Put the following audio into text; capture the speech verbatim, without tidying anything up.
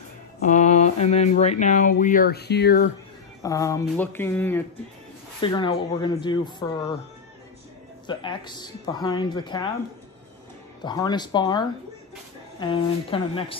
Uh, and then right now we are here um, looking at figuring out what we're gonna do for the X behind the cab, the harness bar, and kind of next.